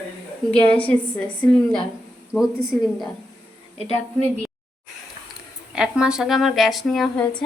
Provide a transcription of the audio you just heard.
Gas এসছে, cylinder, ভর্তি cylinder. এটা এখনই দিয়ে এক মাস আগে আমার গ্যাস নেওয়া হয়েছে।